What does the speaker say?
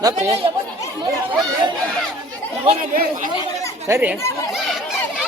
ಸರಿ.